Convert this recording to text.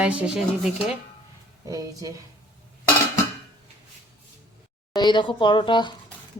শেষের দিকে এই যে, এই দেখো পরোটা।